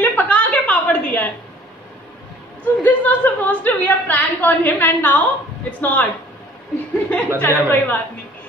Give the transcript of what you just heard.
पका के पापड़ दिया है। So this was supposed to be a prank on him and now it's not. चलो कोई बात नहीं।